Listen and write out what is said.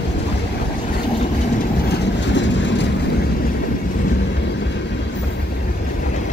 (no speech)